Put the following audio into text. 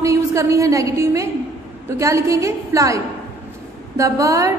Use करनी है negative में, तो क्या लिखेंगे? Fly. The bird.